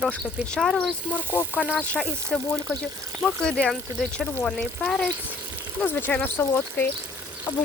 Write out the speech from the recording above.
Трошки піджарилась морковка наша із цибулькою. Ми кидаємо туди червоний перець, ну, звичайно, солодкий, або